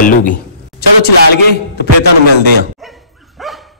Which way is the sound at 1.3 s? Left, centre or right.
Left.